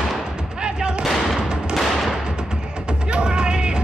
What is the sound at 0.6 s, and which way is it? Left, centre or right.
Artillery fire, right.